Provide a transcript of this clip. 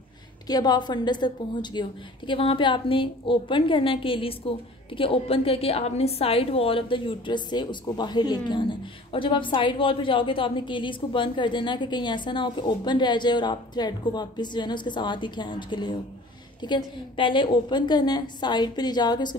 ठीक है, अब आप फंडस तक पहुंच गए हो, ठीक है, वहाँ पे आपने ओपन करना है केलिस को, ठीक है, ओपन करके आपने side wall of the uterus से उसको बाहर लेके आना है। और जब आप साइड वॉल पे जाओगे तो आपने केलीस को बंद कर देना है कि कहीं ऐसा ना हो कि ओपन रह जाए और आप थ्रेड को वापस जो है ना उसके साथ ही खींच के ले आओ, ठीक है। पहले ओपन करना है, साइड पे ले जाके उसके।